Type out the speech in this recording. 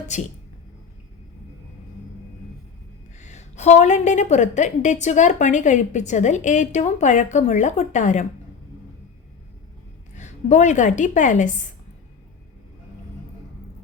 കൊച്ചി. ഹോളണ്ടിന് പുറത്ത് ഡച്ചുകാർ പണി കഴിപ്പിച്ചതിൽ ഏറ്റവും പഴക്കമുള്ള കൊട്ടാരം? Bolgatty palace.